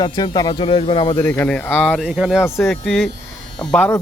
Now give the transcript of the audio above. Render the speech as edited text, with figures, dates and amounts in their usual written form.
যাচ্ছেন তারা চলে আসবেন আমাদের এখানে। আর এখানে আছে একটি 12।